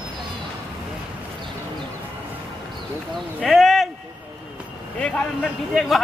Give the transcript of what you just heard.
Change. एक हाथ अंदर खींचे, एक बाहर।